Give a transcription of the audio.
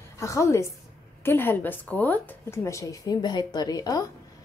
هخلص كل هالبسكوت مثل ما شايفين بهاي الطريقة.